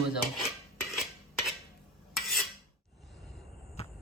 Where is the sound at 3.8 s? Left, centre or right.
Left.